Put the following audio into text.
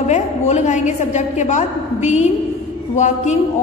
है वो लगाएंगे सब्जेक्ट के बाद, बीन वर्किंग।